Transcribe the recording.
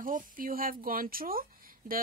Hope you have gone through the